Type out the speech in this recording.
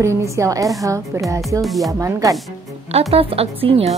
Berinisial RH berhasil diamankan. Atas aksinya,